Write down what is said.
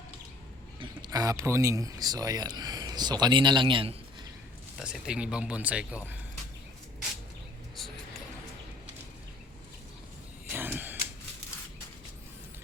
Pruning. So ayan. So kanina lang yan. Tapos ito yung ibang bonsai ko. So ito. Yan.